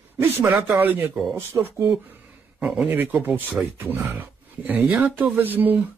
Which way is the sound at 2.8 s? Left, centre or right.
Right.